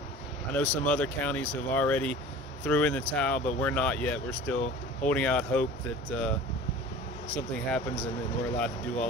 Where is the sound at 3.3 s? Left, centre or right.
Left.